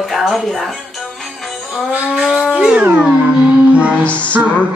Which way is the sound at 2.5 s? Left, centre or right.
Centre.